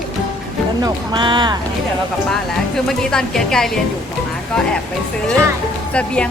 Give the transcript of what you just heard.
สนุกมากอันนี้เดี๋ยวเรากลับบ้านแล้ว คือเมื่อกี้ตอนเกสไกเรียนอยู่หมอมาก็แอบไปซื้อเสบียง